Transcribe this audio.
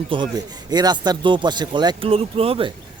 হবে এই রাস্তার দোপাশে কলা 1 কিলোর উপরে হবে।